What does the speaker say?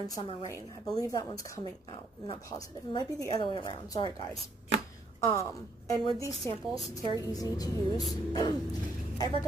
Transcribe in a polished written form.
Summer Rain. I believe that one's coming out. I'm not positive. It might be the other way around. Sorry, guys. And with these samples, it's very easy to use. I recommend.